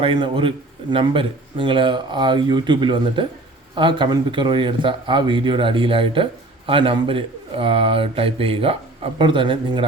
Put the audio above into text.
പറയുന്ന ഒരു നമ്പർ നിങ്ങൾ ആ യൂട്യൂബിൽ വന്നിട്ട് ആ കമൻറ്റ് പിക്കർ വഴി എടുത്ത ആ വീഡിയോയുടെ അടിയിലായിട്ട് ആ നമ്പർ ടൈപ്പ് ചെയ്യുക. അപ്പോൾ തന്നെ നിങ്ങളുടെ